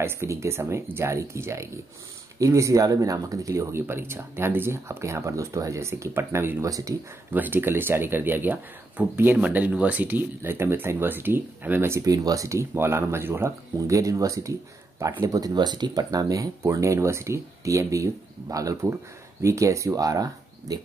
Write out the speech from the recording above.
Choice filling के समय जारी की जाएगी। इन विश्वविद्यालयों में नामांकन के लिए होगी परीक्षा। ध्यान दीजिए, आपके यहाँ पर दोस्तों है जैसे कि पटना यूनिवर्सिटी का लिस्ट जारी कर दिया गया, PN Mandal university, Lalita Mithila university, MMHP university, Maulana Mazharul Haq, Munger university, Pataliputra university Patna में है, Purnia university, TMBU Bhagalpur, VKSU Ara.